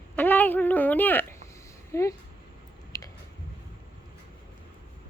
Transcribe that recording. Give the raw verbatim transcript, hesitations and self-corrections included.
อะไรของหนูเนี่ย